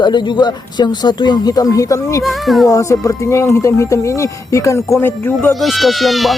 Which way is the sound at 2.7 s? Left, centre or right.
Left.